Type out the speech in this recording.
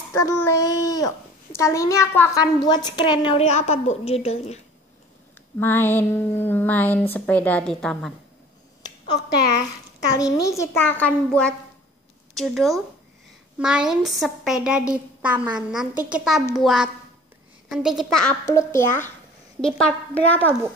Leo. Kali ini aku akan buat skenario apa, Bu, judulnya? Main-main sepeda di taman. Oke, kali ini kita akan buat judul main sepeda di taman. Nanti kita upload ya. Di part berapa, Bu?